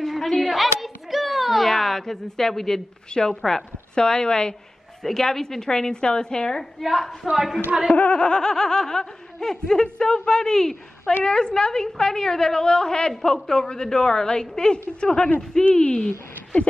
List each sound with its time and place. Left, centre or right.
0.0 s hands: centre
3.1 s a woman's voice: centre
6.8 s a woman's voice: centre
7.9 s snicker: left; by 10.8 s centre
11.1 s a woman's voice: left
13.2 s snicker: centre